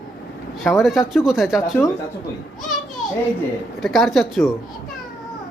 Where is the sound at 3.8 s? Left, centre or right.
Centre.